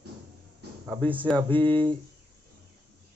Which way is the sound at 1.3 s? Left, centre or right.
Centre.